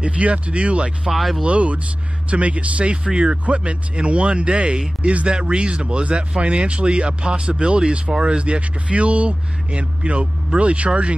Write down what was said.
If you have to do like 5 loads to make it safe for your equipment in one day, is that reasonable? Is that financially a possibility as far as the extra fuel and, you know, really charging?